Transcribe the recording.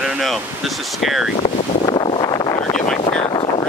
I don't know. This is scary. Better get my carrots and